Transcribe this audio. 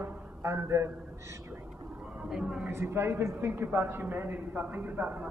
Under strength. Because if I even think about humanity, if I think about